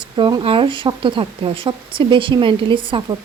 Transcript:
Strong আর শক্ত থাকতে হয়। সবচেয়ে বেশি মেন্টালি সাপোর্ট।